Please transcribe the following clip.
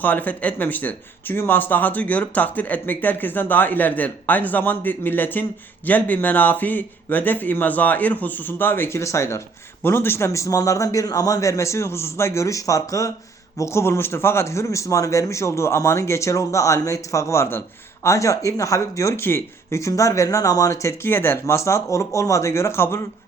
Muhalefet etmemiştir. Çünkü maslahatı görüp takdir etmekte herkesten daha ileridir. Aynı zamanda milletin celbi menafi ve def-i mezair hususunda vekili sayılır. Bunun dışında Müslümanlardan birinin aman vermesi hususunda görüş farkı vuku bulmuştur. Fakat hür Müslümanın vermiş olduğu amanın geçerli olduğunda alime ittifakı vardır. Ancak İbn Habib diyor ki hükümdar verilen amanı tetkik eder. Maslahat olup olmadığına göre kabul.